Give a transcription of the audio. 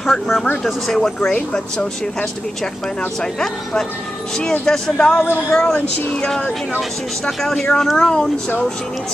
Heart murmur. It doesn't say what grade, but so she has to be checked by an outside vet. But she is just a doll little girl, and she, you know, she's stuck out here on her own, so she needs